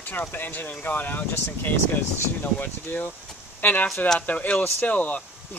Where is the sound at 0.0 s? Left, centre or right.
Left.